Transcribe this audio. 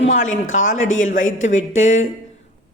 பெருமாளின் காலடியில் வைத்துவிட்டு.